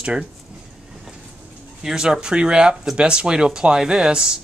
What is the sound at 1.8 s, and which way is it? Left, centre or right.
Speech, centre.